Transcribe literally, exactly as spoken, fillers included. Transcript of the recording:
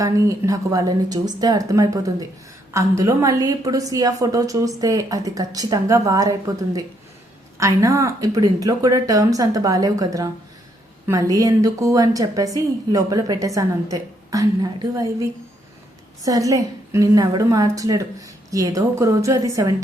కానీ నాకు వాళ్ళని చూస్తే అర్థమైపోతుంది. అందులో మళ్ళీ ఇప్పుడు సియా ఫోటో చూస్తే అది ఖచ్చితంగా వారైపోతుంది. అయినా ఇప్పుడు ఇంట్లో కూడా టర్మ్స్ అంత బాలేవు కదరా, మళ్ళీ ఎందుకు అని చెప్పేసి లోపల పెట్టేశాను అంతే అన్నాడు వైవి. సర్లే, నిన్నెవడు మార్చలేడు, ఏదో ఒకరోజు అది సెవెంటీ.